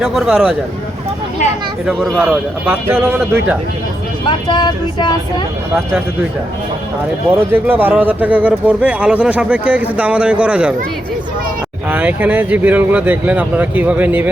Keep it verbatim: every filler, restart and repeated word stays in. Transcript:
এটা পড়বে বারো হাজার। এটা পড়বে বারো হাজার। বাচ্চা হলো মানে দুইটা? বাচ্চা দুইটা আছে। বাচ্চা আছে দুইটা। আর এই বড় যেগুলো বারো হাজার টাকা করে পড়বে। আলোচনা সাপেক্ষে কিছু দামাদামি করা যাবে। আর এখানে যে বিড়ালগুলো দেখলেন, আপনারা কিভাবে নেবেন?